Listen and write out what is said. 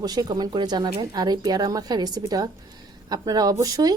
অবশ্যই কমেন্ট করে জানাবেন। আর এই পেয়ারা মাখা রেসিপিটা আপনারা অবশ্যই।